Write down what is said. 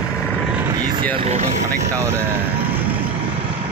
ECR ரோடும் connect ஆகிற.